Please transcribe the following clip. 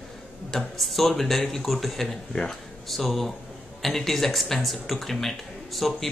The soul will directly go to heaven. Yeah. So, and it is expensive to cremate. So